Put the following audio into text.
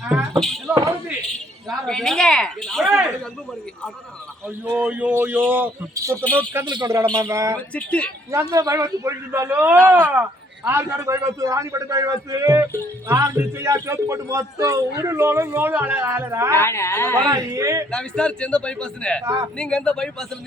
Hello Aarathi. என்னங்க? என் ஆசை மனைவி, அன்பு மனைவி. அடடடடா. ஐயோ ஐயோ ஐயோ, சுத்தமா கண்ணுல கொண்டுறாடா மாமா. இவன் சிட்டு. எந்த பைபாஸ் போயிட்டு இருந்தாலும் ஆற்காடு bypass, Ranipet bypass, ஆறு நிச்சயா சேர்த்து போட்டு மொத்தம் ஊரு லோலு லோலு அழறா. நானா? போடாயி. நான் விசாரிச்சு எந்த பைபாஸ்னு, நீங்க எந்த பைபாஸ்ல?